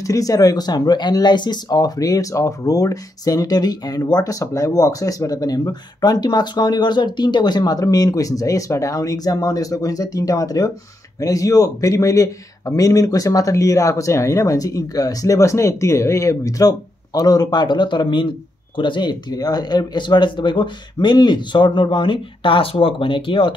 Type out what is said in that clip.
3 चाहिँ रहेको छ हाम्रो analysis of rates of road, sanitary and water supply work छ। यसबाट पनि हाम्रो 20 मार्क्सको आउने गर्छ र तिनवटा क्वेसन मात्र मेन क्वेसन छ है। यसबाट आउने, इक्जाममा आउने जस्तो क्वेसन चाहिँ तिनवटा मात्रै हो। भनेपछि यो फेरि मैले main main question मात्र लिएर आएको चाहिँ होइन, भनेपछि सिलेबस नै यत्तिकै हो है। भित्र अरू अरू पार्ट होला, तर मेन कुरा चाहिँ यत्तिकै। यसबाट चाहिँ तपाईँको मेनली सर्ट नोटमा आउने टास्क वर्क भनेको के हो।